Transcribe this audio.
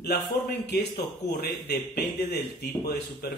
La forma en que esto ocurre depende del tipo de superficie.